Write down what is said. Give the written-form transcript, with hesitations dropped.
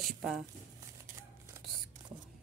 Pa. Diyos ko.